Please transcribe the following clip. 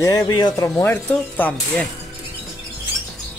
Ayer vi otro muerto también.